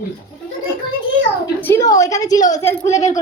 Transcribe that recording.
ছিল, এখানে ছিল, সেলফ খুলে বের।